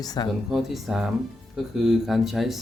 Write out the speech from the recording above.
ส่วนข้อที่ 3 ก็คือการใช้